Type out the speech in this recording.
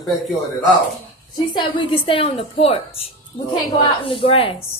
Backyard at all. She said we can stay on the porch. We can't go out in the grass.